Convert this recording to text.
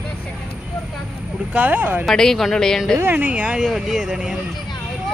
കൊടുക്കാതെ. മടങ്ങി കൊണ്ട് കളിയുണ്ട്. ഇത് വേണേ ഞാൻ വലിയ ഇതണിയെന്ന്.